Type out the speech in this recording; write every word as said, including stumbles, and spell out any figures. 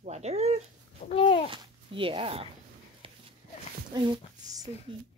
Water? Yeah. I hope sleep.